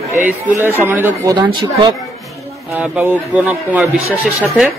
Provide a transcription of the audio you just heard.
এই স্কুলের সম্মানিত প্রধান শিক্ষক বাবু প্রণব কুমার বিশ্বাসের সাথে।